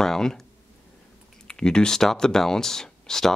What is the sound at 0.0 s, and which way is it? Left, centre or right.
Speech, centre.